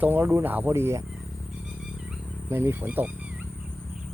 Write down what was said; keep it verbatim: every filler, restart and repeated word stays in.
ตรงฤดูหนาวพอดีอะ ไม่มีฝนตก